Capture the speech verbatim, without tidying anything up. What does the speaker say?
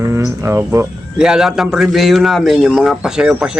Mm, opo. Kaya lahat ng pribilehiyo namin, yung mga pasayo-pasayo.